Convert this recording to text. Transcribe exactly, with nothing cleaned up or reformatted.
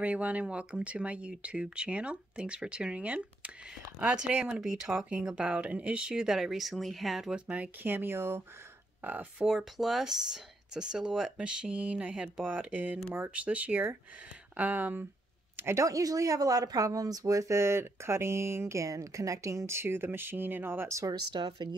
Everyone, and welcome to my YouTube channel. Thanks for tuning in. Uh, today I'm gonna be talking about an issue that I recently had with my Cameo uh, four Plus. It's a Silhouette machine I had bought in March this year. Um, I don't usually have a lot of problems with it cutting and connecting to the machine and all that sort of stuff and